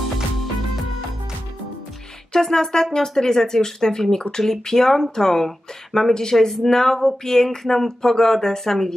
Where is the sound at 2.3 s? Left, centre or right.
Centre.